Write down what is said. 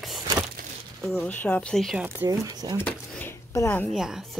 The little shops they shop through, so. But yeah, so.